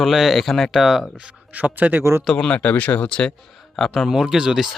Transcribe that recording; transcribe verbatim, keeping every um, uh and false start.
আসলে এখানে একটা সবচাইতে গুরুত্বপূর্ণ একটা বিষয় হচ্ছে, আপনার মুরগি যদি